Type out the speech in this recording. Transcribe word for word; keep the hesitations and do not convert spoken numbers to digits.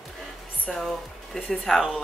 So this is how